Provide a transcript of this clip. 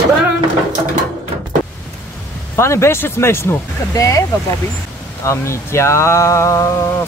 Това не беше смешно. Къде е Ева, Боби? Ами тя.